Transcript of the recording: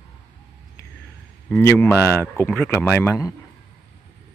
Nhưng mà cũng rất là may mắn.